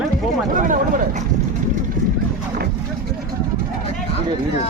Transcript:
போமா.